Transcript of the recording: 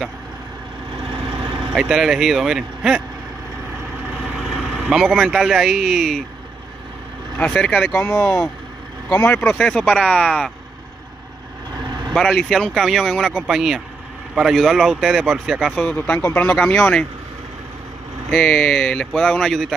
Ahí está el elegido, miren. Vamos a comentarle ahí acerca de cómo es el proceso para lisiar un camión en una compañía. Para ayudarlos a ustedes, por si acaso están comprando camiones, les pueda dar una ayudita.